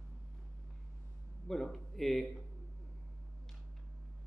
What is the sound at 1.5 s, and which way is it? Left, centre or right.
Speech, centre.